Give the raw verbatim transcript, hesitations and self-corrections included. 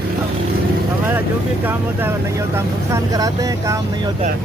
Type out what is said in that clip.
हमारा जो भी काम होता है वो नहीं होता, हम नुकसान कराते हैं, काम नहीं होता है।